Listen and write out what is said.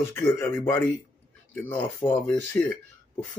What's good, everybody? The North Father is here. Before